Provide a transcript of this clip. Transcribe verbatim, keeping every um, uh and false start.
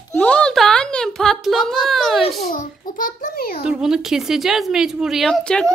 Ne oldu annem, patlamış. Bu, bu patlamıyor. Dur bunu keseceğiz mecbur, yapacak.